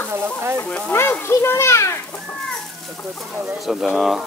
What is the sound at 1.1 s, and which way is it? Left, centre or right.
Speech, left.